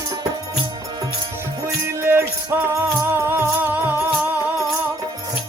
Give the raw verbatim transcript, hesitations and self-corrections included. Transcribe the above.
শুইলে।